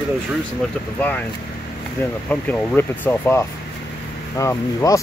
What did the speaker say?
Those roots and lift up the vine, then the pumpkin will rip itself off. You've also